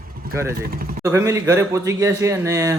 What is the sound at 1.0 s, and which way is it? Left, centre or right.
A man's voice, centre.